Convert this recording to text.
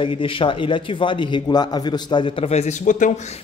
Deixar ele ativado e regular a velocidade através desse botão.